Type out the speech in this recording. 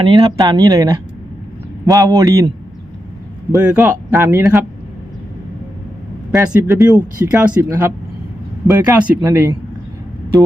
นี้นะครับตามนี้เลยนะ วาโวลีน เบอร์ก็ตามนี้นะครับ 80W-90 นะครับ เบอร์ 90 นั่นเอง ตั